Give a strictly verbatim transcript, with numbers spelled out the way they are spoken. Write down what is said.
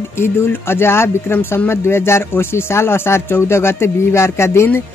ईद उल अजहा विक्रम सम्वत दुई हजार अस्सी साल असार चौध गते बिहिबारका दिन।